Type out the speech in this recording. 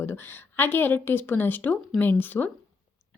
ಹಾಗೆ 2 ಟೀ ಸ್ಪೂನಷ್ಟು ಮೆಣಸು.